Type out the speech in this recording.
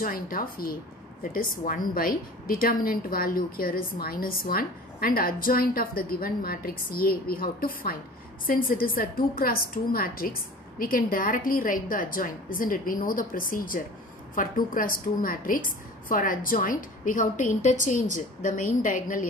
Adjoint of A, that is 1 by determinant value here is minus 1, and adjoint of the given matrix A we have to find. Since it is a 2 cross 2 matrix, we can directly write the adjoint, isn't it? We know the procedure for 2 cross 2 matrix. For adjoint, we have to interchange the main diagonal.